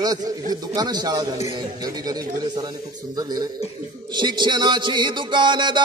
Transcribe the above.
ही दुकानच शाळा झालेली आहे. कवी गणेश घुले सरांनी खूप सुंदर लिहिले, शिक्षणाची दुकानदार.